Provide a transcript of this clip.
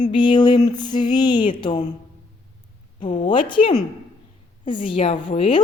Білим цвітом. Потім з'явилися.